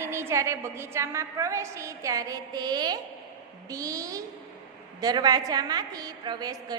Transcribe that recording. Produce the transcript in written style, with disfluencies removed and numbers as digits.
જ્યારે બગીચામાં પ્રવેશી ત્યારે તે ડી દરવાજામાંથી પ્રવેશ.